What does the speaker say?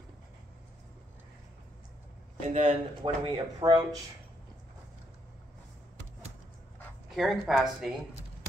And then when we approach carrying capacity,